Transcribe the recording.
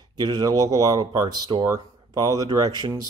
Get it at a local auto parts store. Follow the directions.